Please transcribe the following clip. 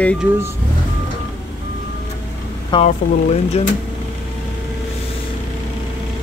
Gauges. Powerful little engine.